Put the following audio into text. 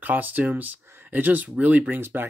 costumes. It just really brings back